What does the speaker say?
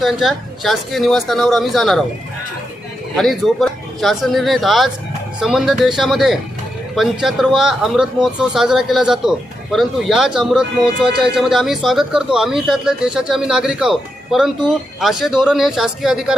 त्यांच्या शासकीय निवासस्थानावर आम्ही जाणार आहोत. आणि जोपर्यंत शासन निर्णय, आज संबंध देशामध्ये 75वा अमृत महोत्सव साजरा केला जातो, परंतु याच अमृत महोत्सवाच्या याच्यामध्ये आम्ही स्वागत करतो. आम्ही त्यातले देशाचे आम्ही नागरिक आहोत, परंतु असे धोरण हे शासकीय अधिकारी.